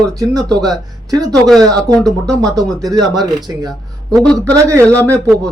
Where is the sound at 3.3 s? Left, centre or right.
Centre.